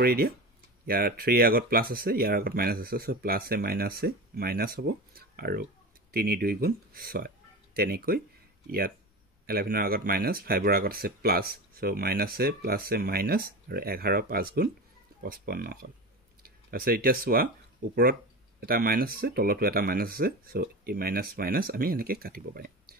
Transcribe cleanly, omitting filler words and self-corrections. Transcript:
কৰি দিয়া। ইয়াৰ থ্ৰী আগত প্লাছ আছে, ইয়াৰ আগত মাইনাছ আছে। চ' প্লাছে মাইনাছে মাইনাছ হ'ব আৰু 3 2 গুণ 6। তেনেকৈ ইয়াত 11ৰ আগত মাইনাছ, 5ৰ আগত আছে প্লাছ। চ' মাইনাছে প্লাছে মাইনাছ আৰু 11 5 গুণ 55 হ'ল। তাৰপিছত এতিয়া চোৱা, ওপৰত এটা মাইনাছ আছে, তলতো এটা মাইনাছ আছে। চ' এই মাইনাছ মাইনাছ আমি এনেকৈ কাটিব পাৰিম।